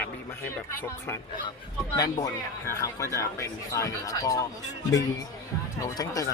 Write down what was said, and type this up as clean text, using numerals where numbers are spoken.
มีมาให้แบบครบครันครับ ด้านบนนะครับก็จะเป็นไฟแล้วก็มี โลแจ้งเตือน。